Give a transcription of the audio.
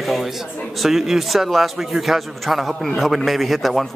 Always. So you said last week you guys were trying to hoping to maybe hit that